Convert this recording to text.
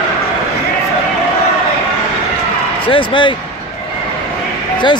Sesme.